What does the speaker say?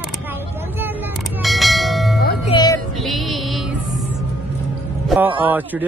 Okay, please. चिड़िया।